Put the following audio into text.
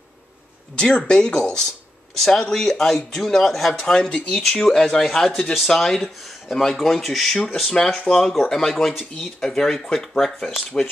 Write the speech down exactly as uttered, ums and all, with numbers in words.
Dear Bagels, sadly, I do not have time to eat you as I had to decide, am I going to shoot a Smash vlog or am I going to eat a very quick breakfast, which